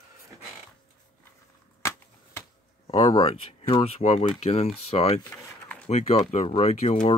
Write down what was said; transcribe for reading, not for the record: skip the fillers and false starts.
Alright, here's what we get inside. We got the regular